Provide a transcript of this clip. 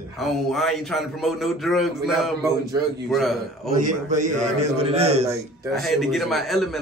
I ain't trying to promote no drugs. We not promoting drug use, bruh. Oh but yeah, it is what it is. Like, I had to get in my element.